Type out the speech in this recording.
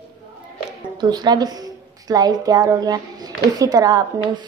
दूसरा भी स्लाइस तैयार हो गया। इसी तरह आपने।